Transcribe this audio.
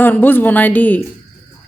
তখন বুঝবো না এডি।